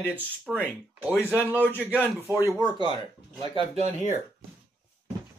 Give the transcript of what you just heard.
Its spring. Always unload your gun before you work on it, like I've done here.